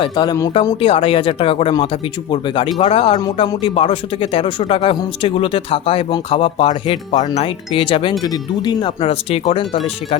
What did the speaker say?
তাহলে মোটামুটি 2500 টাকা করে মাথা পিছু পড়বে গাড়ি ভাড়া। আর মোটামুটি 1200 থেকে 1300 টাকায় হোমস্টেগুলোতে থাকা এবং খাওয়া per head per night পেয়ে যাবেন। যদি দুদিন আপনারা স্টে করেন তাহলে সেখানে।